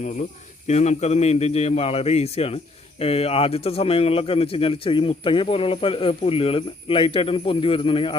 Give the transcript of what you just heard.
പിന്നെ നമുക്കത് മെയിൻറ്റെയിൻ ചെയ്യാൻ വളരെ ഈസിയാണ്. ആദ്യത്തെ സമയങ്ങളിലൊക്കെ എന്ന് വെച്ച് കഴിഞ്ഞാൽ ഈ മുത്തങ്ങ പോലുള്ള പുല്ലുകൾ ലൈറ്റായിട്ടാണ് പൊന്തി വരുന്നുണ്ടെങ്കിൽ.